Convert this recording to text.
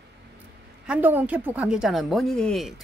한동훈 캠프 관계자는 머니.